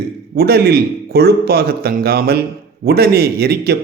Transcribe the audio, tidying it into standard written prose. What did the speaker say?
உடலில் கொழுப்பாக தங்காமல் உடனே எரிக்க.